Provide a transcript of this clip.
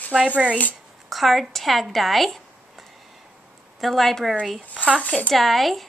Library card tag die, the library pocket die.